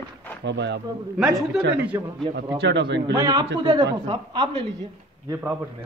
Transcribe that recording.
बाबा आप मैं छूते ले लीजिए बोला। आप पीछे हटो इनको। मैं आपको दे देता हूँ साहब, आप ले लीजिए। ये प्रॉपर्टी।